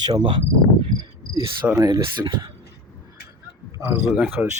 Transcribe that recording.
İnşallah ihsan eylesin. Arzu eden kardeşler.